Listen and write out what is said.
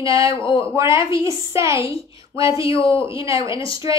Or whatever you say, whether you're, you know, in Australia.